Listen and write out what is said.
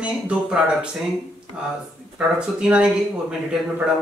में दो प्रोडक्ट्स हैं, प्रोडक्ट्स तो तीन आएंगे और मैं डिटेल में पढ़ाऊँ।